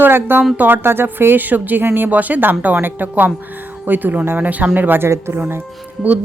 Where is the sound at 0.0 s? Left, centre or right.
Right.